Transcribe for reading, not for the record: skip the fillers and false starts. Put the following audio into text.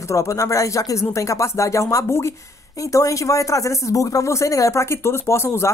Tropa. Na verdade, já que eles não têm capacidade de arrumar bug, então a gente vai trazer esses bugs pra vocês, né, galera? Pra que todos possam usar.